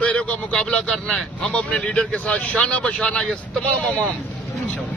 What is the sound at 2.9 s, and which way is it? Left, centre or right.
Speech, centre.